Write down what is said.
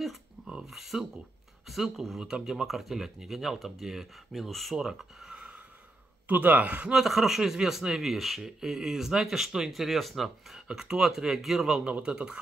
Их в ссылку. В ссылку, там, где Макар телят не гонял, там, где минус 40. Туда. Ну, это хорошо известные вещи. И знаете, что интересно? Кто отреагировал на вот этот